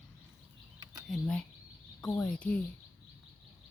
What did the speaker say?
เห็นไหม กล้วยที่